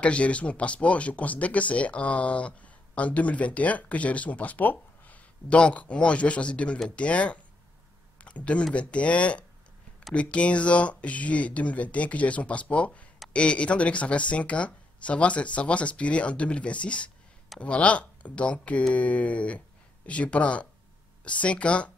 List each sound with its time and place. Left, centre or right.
0.0 s speech: left
5.6 s speech: left
8.2 s a sound: left
8.7 s speech: left